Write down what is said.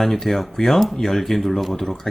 되었고요. 열기 눌러보도록 하겠습니다.